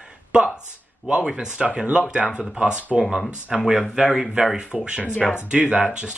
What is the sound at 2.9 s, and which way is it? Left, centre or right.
Speech, centre.